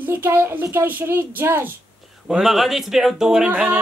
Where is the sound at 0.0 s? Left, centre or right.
Right.